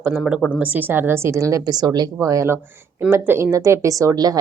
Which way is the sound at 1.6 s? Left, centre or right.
Right.